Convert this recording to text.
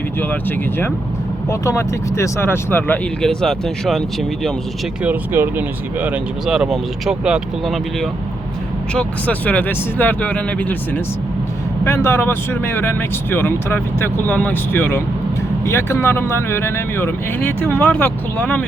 Videolar çekeceğim. Otomatik vites araçlarla ilgili zaten şu an için videomuzu çekiyoruz. Gördüğünüz gibi öğrencimiz arabamızı çok rahat kullanabiliyor. Çok kısa sürede sizler de öğrenebilirsiniz. Ben de araba sürmeyi öğrenmek istiyorum. Trafikte kullanmak istiyorum. Yakınlarımdan öğrenemiyorum. Ehliyetim var da kullanamıyorum.